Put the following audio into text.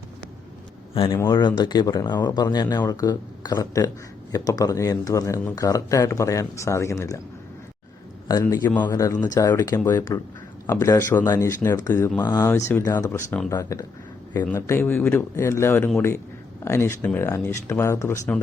അനുമോൾ എന്തൊക്കെയാണ് പറയണം, അവൾ പറഞ്ഞ തന്നെ അവൾക്ക് കറക്റ്റ് എപ്പോൾ പറഞ്ഞു എന്ത് പറഞ്ഞു ഒന്നും കറക്റ്റായിട്ട് പറയാൻ സാധിക്കുന്നില്ല. അതിനിടയ്ക്ക് മോഹൻലാൽ ഒന്ന് ചായ കുടിക്കാൻ പോയപ്പോൾ അഭിലാഷ് വന്ന് അനീഷിനെ അടുത്ത് ആവശ്യമില്ലാത്ത പ്രശ്നം ഉണ്ടാക്കല്. എന്നിട്ട് ഇവർ എല്ലാവരും കൂടി അനീഷിന്റെ ഭാഗത്ത് പ്രശ്നമുണ്ട്.